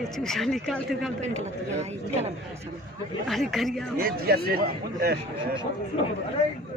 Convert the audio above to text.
चूसा निकालते निकालते अरे करिया। ये जिया से।